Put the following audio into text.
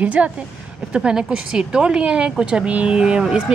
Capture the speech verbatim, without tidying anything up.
गिर जाते हैं। एक तो मैंने कुछ सीड तोड़ लिए हैं, कुछ अभी इसमें।